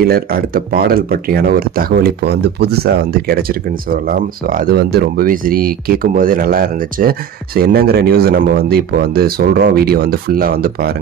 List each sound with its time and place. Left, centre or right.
0.0 s speech: right